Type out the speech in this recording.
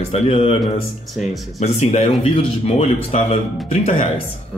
Italianas. Sim. Mas assim, daí era um vidro de molho que custava R$ 30.